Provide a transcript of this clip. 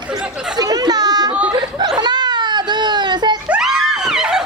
찍는다. 하나, 둘, 셋.